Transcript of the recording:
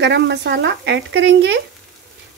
गरम मसाला ऐड करेंगे।